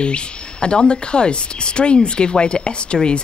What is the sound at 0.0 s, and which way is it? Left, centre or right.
Speech, left.